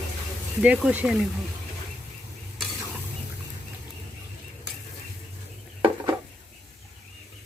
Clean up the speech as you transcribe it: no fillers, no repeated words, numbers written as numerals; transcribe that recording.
দিয়ে কষিয়ে নেব।